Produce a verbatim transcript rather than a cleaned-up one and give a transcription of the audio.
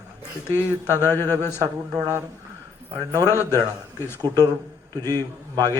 ती तांदळाच्या डब्यात साठवून ठेवणार आणि नवऱ्यालाच देणार की स्कूटर तुझी मागे.